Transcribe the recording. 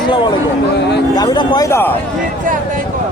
আসসালামু আলাইকুম। গাভীটা কয় দাঁত?